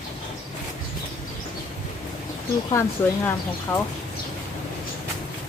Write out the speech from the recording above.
ดูความสวยงามของเขา